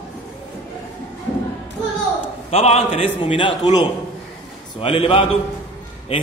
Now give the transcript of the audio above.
طبعا كان اسمه ميناء طولون. السؤال اللي بعده. إيه؟